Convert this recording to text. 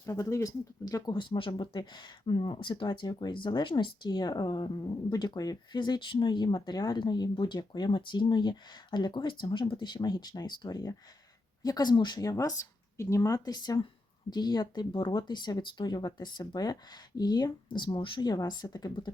Справедливість, ну, тобто для когось може бути ситуація якоїсь залежності, будь-якої фізичної, матеріальної, будь-якої емоційної, а для когось це може бути ще магічна історія, яка змушує вас підніматися, діяти, боротися, відстоювати себе і змушує вас все-таки бути.